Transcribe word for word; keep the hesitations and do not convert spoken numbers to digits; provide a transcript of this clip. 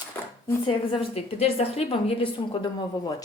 Ну, це як завжди. Підеш за хлібом, еле сумку домой волочиш.